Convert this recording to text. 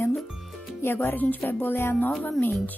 E agora a gente vai bolear novamente.